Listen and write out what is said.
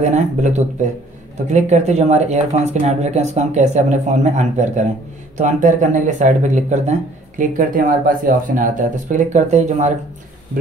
देना है ब्लूटूथ पे। तो क्लिक करते ही जो हमारे ईयरफोन्स के नेटवर्क है उसको हम कैसे अपने फ़ोन में अनपेयर करें। तो अनपेयर करने के लिए साइड पे क्लिक करते हैं। क्लिक करते ही हमारे पास ये ऑप्शन आता है। तो इस पर क्लिक करते ही जो हमारे